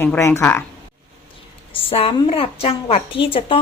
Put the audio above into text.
ข็งแรงค่ะ สำหรับจังหวัดที่จะต้อง